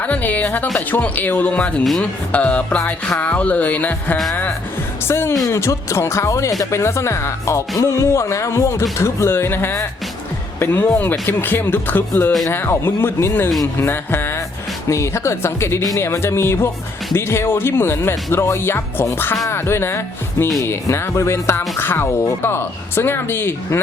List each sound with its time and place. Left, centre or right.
0.0 s speech: centre
5.0 s speech: left
13.7 s music: left
14.8 s speech: left